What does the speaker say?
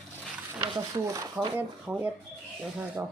แล้วก็สูตรของเอสนะคะก็